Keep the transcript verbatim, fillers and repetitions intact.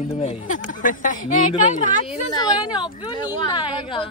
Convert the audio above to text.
नींद में आई। नींद में। रात से सोया नहीं, ऑब्वियस नींद आएगा।